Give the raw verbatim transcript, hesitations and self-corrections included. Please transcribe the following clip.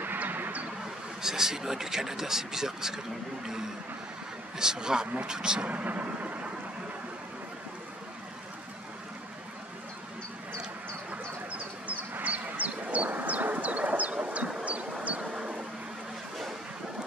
Ça, c'est une oie du Canada, c'est bizarre parce que normalement, les... elles sont rarement toutes seules.